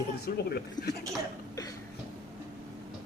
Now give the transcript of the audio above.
어디 술 먹는 것 같아.